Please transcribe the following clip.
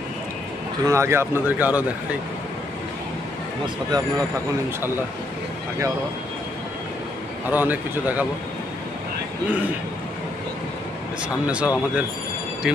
চলুন আগে আপনাদেরকে আরও দেখাই, আমার সাথে আপনারা থাকুন ইনশাল্লাহ। আগে আরও অনেক কিছু দেখাবো। সামনে সব আমাদের টিম।